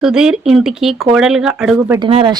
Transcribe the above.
సుధీర్ ఇంటికి కోడలుగా అడుగుపెట్టిన.